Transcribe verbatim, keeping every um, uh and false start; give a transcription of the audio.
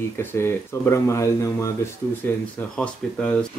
Kasi sobrang mahal ng mga gastusin sa hospitals.